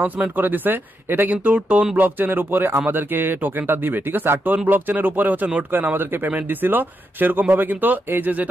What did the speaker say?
Announcement করে দিছে। এটা কিন্তু টোন ব্লকচেনের উপরে আমাদেরকে টোকেনটা দিবে, ঠিক আছে। আর টোন ব্লকচেনের উপরে হচ্ছে নোটকয়েন আমাদেরকে পেমেন্ট দিছিল, সেরকম ভাবে কিন্তু এই যে যেটা